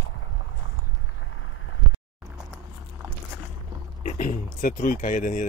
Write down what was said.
C3 1.1.